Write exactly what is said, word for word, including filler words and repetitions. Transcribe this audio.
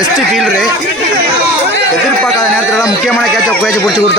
Best fielder. எதிர்பார்க்காத நேரத்துலலாம் முக்கியமான கேட்சை கேட்சை பிடிச்சி கொடுத்தா.